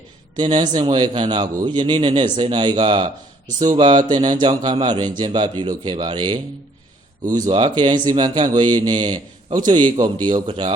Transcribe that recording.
သင်တန်းဆင်းပွဲအခမ်းအနားကို ယနေ့နံနက် 10 နာရီက အဆိုပါသင်တန်းကျောင်းခန်းမတွင် ကျင်းပပြုလုပ်ခဲ့ပါတယ်။ ဦးစွာ ခရိုင်စီမံခန့်ခွဲရေးနှင့် အုပ်ချုပ်ရေးကော်မတီဥက္ကဋ္ဌ။